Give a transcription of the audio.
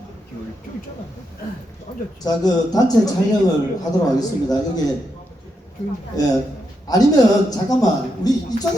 자, 그 단체 촬영을 하도록 하겠습니다. 여기 예, 아니면 잠깐만 우리 이쪽에.